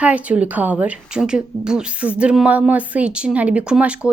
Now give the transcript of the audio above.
Her türlü cover. Çünkü bu sızdırmaması için hani bir kumaş.